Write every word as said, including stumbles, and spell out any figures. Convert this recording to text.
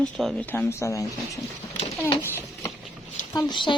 Termos da olabilir. Termosa benziyor çünkü. Bu neymiş? Ha, bu şey.